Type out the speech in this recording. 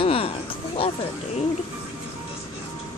Clever, dude.